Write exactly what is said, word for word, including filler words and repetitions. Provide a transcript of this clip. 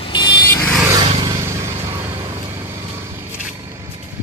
(no speech)